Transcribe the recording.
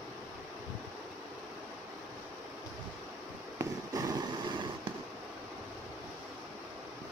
(no speech)